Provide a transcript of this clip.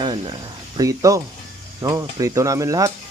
Yan, prito, no? Prito namin lahat.